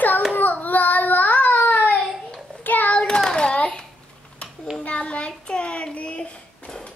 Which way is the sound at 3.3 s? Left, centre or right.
Left.